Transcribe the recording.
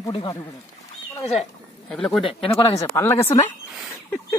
গা ধুবলৈ লাগিছে। সেইবিলাক কৈ দে, কেনেকুৱা লাগিছে? ভাল লাগিছে নে?